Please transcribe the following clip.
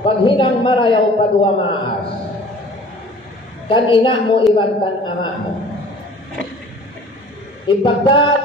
Paghinang marayaw pa duwa maas. Kan ina' mu iban kan ama' mu. In pagtaat